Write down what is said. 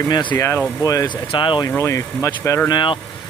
Minutes, the idle, boy, it's idling really much better now.